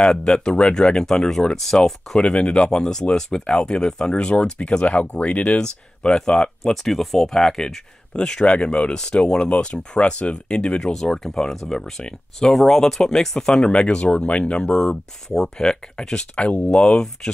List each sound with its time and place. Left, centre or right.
0.0 s speech: centre
1.6 s speech: centre
2.2 s speech: left
5.6 s speech: centre
10.8 s speech: centre
13.7 s speech: left
15.2 s speech: centre